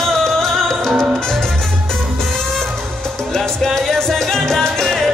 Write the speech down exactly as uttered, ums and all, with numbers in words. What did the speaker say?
Las calles en Cartagena.